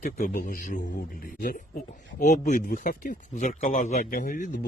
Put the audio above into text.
Автівки були «Жигулі». У обидвих автівок зеркала заднього виду.